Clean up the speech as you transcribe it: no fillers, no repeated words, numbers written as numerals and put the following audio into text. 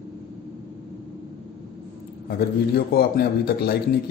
अगर वीडियो को आपने अभी तक लाइक नहीं किया।